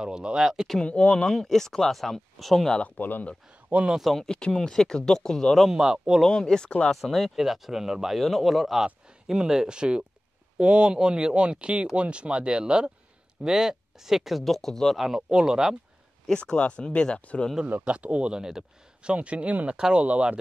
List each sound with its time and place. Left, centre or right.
0.0 s speech: centre
0.8 s speech: centre
2.8 s speech: left
3.7 s speech: centre
4.0 s speech: centre
5.7 s speech: centre
6.2 s speech: centre
7.0 s speech: centre
15.0 s speech: centre
16.3 s speech: centre
17.8 s speech: centre
19.1 s speech: right